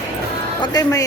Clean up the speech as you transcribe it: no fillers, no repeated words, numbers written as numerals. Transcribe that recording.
Okay, may.